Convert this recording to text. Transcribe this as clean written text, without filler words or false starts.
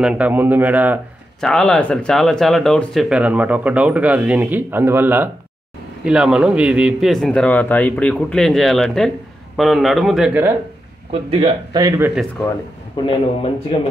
అంట ముందు మెడ చాలా అసలు చాలా చాలా డౌట్స్ చెప్పారనమాట. ఒక డౌట్ కాదు దీనికి. అందువల్ల ఇలా మనం ఇది ఇప్పేసిన తర్వాత ఇప్పుడు ఈ కుట్లు ఏం చేయాలంటే మనం నడుము దగ్గర కొద్దిగా టైట్ పెట్టేసుకోవాలి. ఇప్పుడు నేను మంచిగా.